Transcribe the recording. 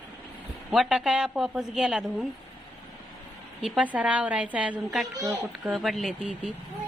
वाटा काय आपोआपच गेला धुवून. ही पसारा आवरायचा आहे अजून, काटकं कुटकं पडले ती.